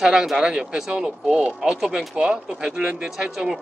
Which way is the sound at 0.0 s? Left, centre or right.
Centre.